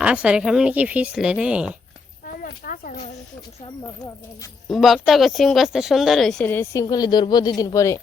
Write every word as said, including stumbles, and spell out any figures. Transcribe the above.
আসার খামিনি কি ফিসলে রে। বক্তা গো, সিম গাছটা সুন্দর হয়েছে রে, সিম খালি ধরবো দুদিন পরে।